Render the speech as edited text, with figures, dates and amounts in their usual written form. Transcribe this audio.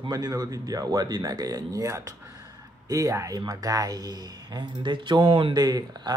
Kumanena kuti ndi award inake ya nyatwa. Iyayi ma guys, ndechonde.